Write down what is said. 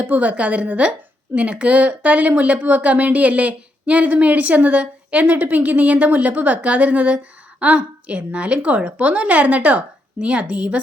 മുല്ലപ്പൂ വെക്കാതിരുന്നത്? നിനക്ക് തലയിൽ മുല്ലപ്പൂ വെക്കാൻ വേണ്ടിയല്ലേ ഞാനിത് മേടിച്ചു തന്നത്? എന്നിട്ട് പിങ്കി നീ എന്താ മുല്ലപ്പൂ വെക്കാതിരുന്നത്? ആ, എന്നാലും കുഴപ്പമൊന്നുമില്ലായിരുന്നു കേട്ടോ. നീ അതീവ